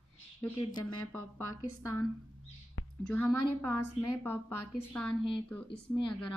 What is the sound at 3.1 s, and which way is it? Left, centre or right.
Speech, centre.